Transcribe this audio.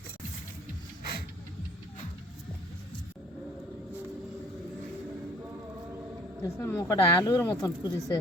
দেখছেন মুখটা আলুর মতন করেছে।